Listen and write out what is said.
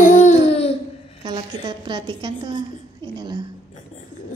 Itu kalau kita perhatikan tuh ini loh.